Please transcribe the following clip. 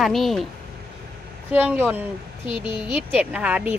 นี่ เครื่องยนต์ TD 27นะคะ D